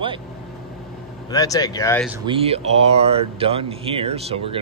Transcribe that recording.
Way. Well, that's it, guys. We are done here, so we're going